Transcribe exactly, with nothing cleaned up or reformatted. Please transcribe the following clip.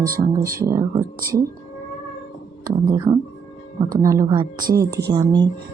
সঙ্গে শেয়ার করছি। তো দেখুন, নতুন আলু ভাজছে, এদিকে আমি।